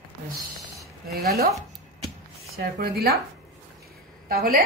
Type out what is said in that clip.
বেশ, হয়ে গেল, শেয়ার করে দিলাম। তাহলে।